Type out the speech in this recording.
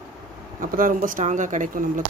அப்போ தான் ரொம்ப ஸ்ட்ராங்காக கிடைக்கும் நம்மளுக்கு.